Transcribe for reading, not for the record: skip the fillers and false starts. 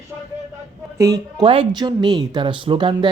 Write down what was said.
এই কয়েকজন নেই, তারা স্লোগান দেয়।